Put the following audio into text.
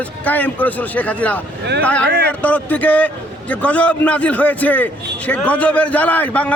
কায়েম করেছিল শেখ হাসিনা। তাই আল্লাহর তরফ থেকে যে গজব নাজিল হয়েছে, সে গজবের জ্বালায় বাংলা।